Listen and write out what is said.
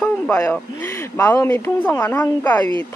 처음 봐요. 마음이 풍성한 한가위.